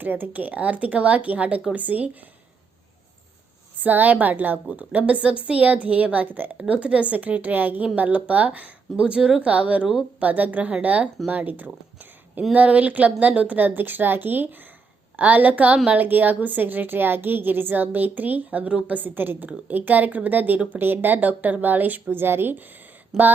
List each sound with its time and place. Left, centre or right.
0.0 s a woman's voice: right
3.8 s a woman's voice: right
6.6 s a woman's voice: right
22.1 s speech: right
23.1 s speech: centre